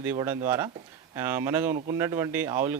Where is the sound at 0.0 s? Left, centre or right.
Centre.